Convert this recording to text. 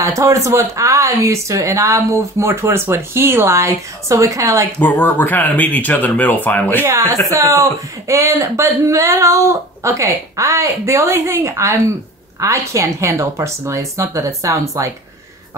Towards what I'm used to, and I moved more towards what he liked. So we kind of like... We're kind of meeting each other in the middle finally. Yeah, so, but metal, okay, the only thing I can't handle personally, it's not that it sounds like